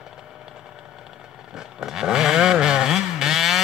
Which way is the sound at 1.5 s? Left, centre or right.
Centre.